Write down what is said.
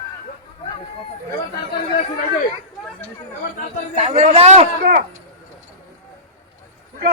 তাড়াতাড়ি যাও।